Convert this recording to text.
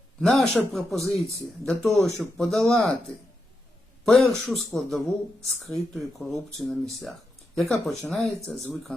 Наша пропозиція для того, щоб подолати першу складову скритої корупції на місцях, яка починається з виконання.